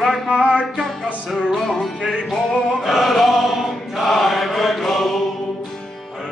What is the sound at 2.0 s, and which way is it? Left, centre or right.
Music, centre.